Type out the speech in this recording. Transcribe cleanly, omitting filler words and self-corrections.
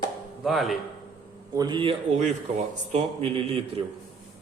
Далі олія оливкова 100 мл.